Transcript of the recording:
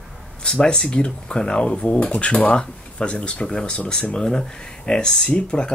Vai seguir o canal, eu vou continuar fazendo os programas toda semana. Se por acaso